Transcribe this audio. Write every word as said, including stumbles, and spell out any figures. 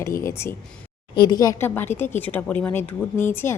দাঁড়িয়ে গেছি। এদিকে একটা বাটিতে কিছুটা পরিমাণে দুধ নিয়েছি। আর